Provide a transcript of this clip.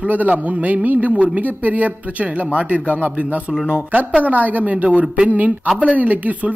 சொல்வதெல்லாம் உண்மை மீண்டும் ஒரு மிகப்பெரிய பிரச்சனையில மாட்டிருக்காங்க அப்படின்னு தான் சொல்லணும். கற்பகநாயகம் என்ற ஒரு பெண்ணின் அவல நிலைக்கு.